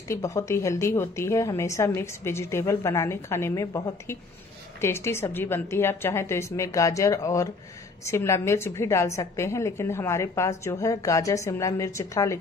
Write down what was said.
बहुत ही हेल्दी होती है। हमेशा मिक्स वेजिटेबल बनाने खाने में बहुत ही टेस्टी सब्जी बनती है। आप चाहें तो इसमें गाजर और शिमला मिर्च भी डाल सकते हैं, लेकिन हमारे पास जो है गाजर शिमला मिर्च था, लेकिन।